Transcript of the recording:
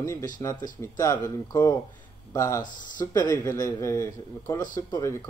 בשנת השמיטה ולמכור בסופרים וכל הסופרים.